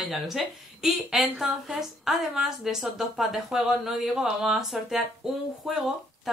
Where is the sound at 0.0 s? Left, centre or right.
Centre.